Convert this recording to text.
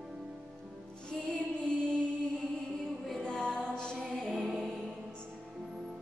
Keep me without chains.